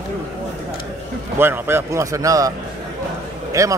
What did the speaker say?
Bueno, apenas pudo hacer nada.